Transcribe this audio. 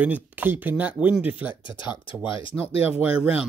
Is keeping that wind deflector tucked away. It's not the other way around.